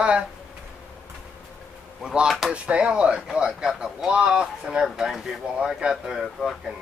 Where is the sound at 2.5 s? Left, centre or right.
Centre.